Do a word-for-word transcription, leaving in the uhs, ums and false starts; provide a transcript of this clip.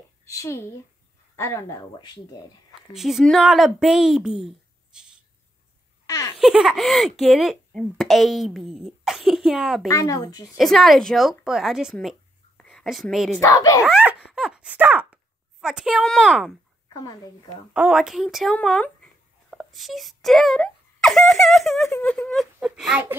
She, I don't know what she did. She's not a baby. Get it? Baby. Yeah, baby. I know what you're saying. It's not a joke, but I just made I just made it up. Stop it! Ah, ah, stop! If I tell Mom. Come on, baby girl. Oh, I can't tell Mom. She's dead. I